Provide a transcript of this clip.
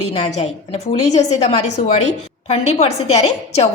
ના જાય અને ફૂલી જશે તમારી સુવાળી. ઠંડી પડશે ત્યારે.